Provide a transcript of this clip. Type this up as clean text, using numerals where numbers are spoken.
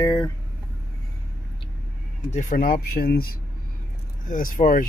Different options as far as